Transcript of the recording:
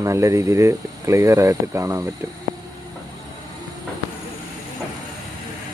നല്ല രീതിയിൽ ക്ലിയർ ആയിട്ട് കാണാൻ പറ്റും.